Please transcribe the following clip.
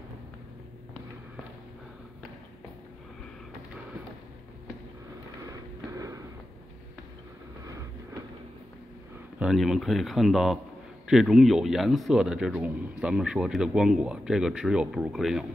你们可以看到这种有颜色的这种，咱们说这个棺椁，这个只有布鲁克林有。